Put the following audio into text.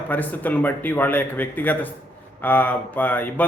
పరిస్థితులను బట్టి, వాళ్ళ యొక్క వ్యక్తిగత ఇబ్బందులు.